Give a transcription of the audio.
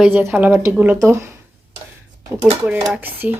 এই যে থালাবাটিগুলো তো উপর করে রাখছি।